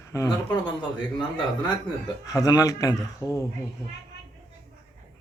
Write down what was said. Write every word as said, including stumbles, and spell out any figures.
ನಡ್ಕೊಂಡು ಬಂದದ. ಈಗ ನಂದು ಹದಿನಾಲ್ಕನೇದ್ದು. ಹದಿನಾಲ್ಕನೇದು. ಹೋ ಹೋ ಹೋ.